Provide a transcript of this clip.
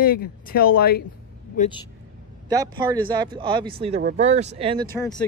Big tail light, which that part is obviously the reverse and the turn signal.